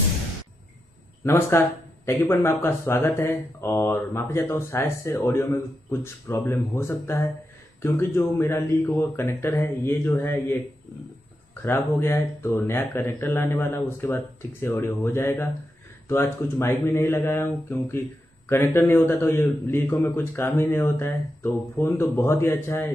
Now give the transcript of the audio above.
नमस्कार, टेकी पॉइंट में आपका स्वागत है। और माफ़ी चाहता हूँ, शायद से ऑडियो में कुछ प्रॉब्लम हो सकता है क्योंकि जो मेरा लीक हुआ कनेक्टर है ये जो है ये ख़राब हो गया है, तो नया कनेक्टर लाने वाला हूँ, उसके बाद ठीक से ऑडियो हो जाएगा। तो आज कुछ माइक भी नहीं लगाया हूँ क्योंकि कनेक्टर नहीं होता तो ये लीकों में कुछ काम ही नहीं होता है। तो फ़ोन तो बहुत ही अच्छा है।